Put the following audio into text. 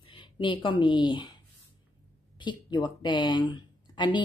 นี่ก็มี พริกหยวกแดง อันนี้